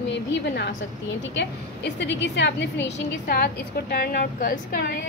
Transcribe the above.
में भी बना सकती हैं, ठीक है। इस तरीके से आपने फिनिशिंग के साथ इसको turn out curls करना है।